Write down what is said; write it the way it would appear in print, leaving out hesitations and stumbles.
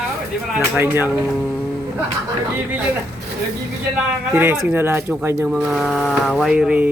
Ng kanyang tinesting na lahat yung kanyang mga wiring.